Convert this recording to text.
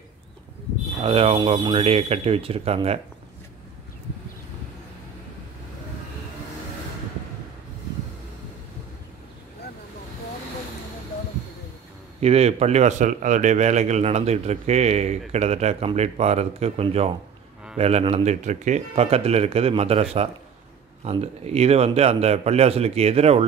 அது அவங்க முன்னாடியே கட்டி வச்சுருக்காங்க. இது பள்ளிவாசல், அதோடைய வேலைகள் நடந்துகிட்ருக்கு. கிட்டத்தட்ட கம்ப்ளீட் ஆகிறதுக்கு கொஞ்சம் வேலை நடந்துகிட்ருக்கு. பக்கத்தில் இருக்கிறது மதரசா. அந்த இது வந்து அந்த பள்ளிவாசலுக்கு எதிராக உள்ள.